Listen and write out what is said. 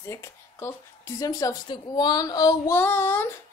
Stick called Deuxième Self Stick 101.